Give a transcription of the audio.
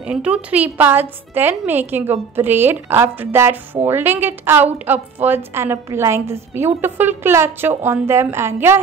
Into three parts, then making a braid. After that, folding it out upwards and applying this beautiful clutcher on them, and your